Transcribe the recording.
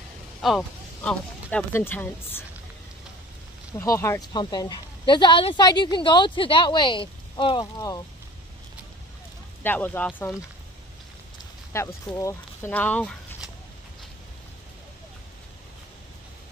Oh, that was intense. My whole heart's pumping. There's the other side you can go to that way. Oh. That was awesome. That was cool. So now.